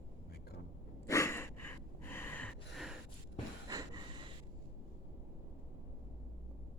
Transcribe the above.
My God.